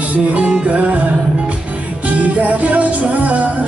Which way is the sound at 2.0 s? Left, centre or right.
Right.